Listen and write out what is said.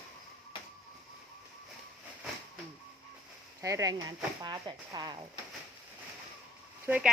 ใช้แรงงานป้าป๊าแต่เช้า ช่วยกัน